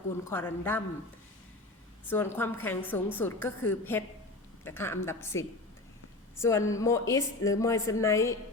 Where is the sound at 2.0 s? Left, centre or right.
Centre.